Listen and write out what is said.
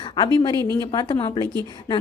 அபி மாதிரி நீங்கள் பார்த்த மாப்பிள்ளைக்கு நான்.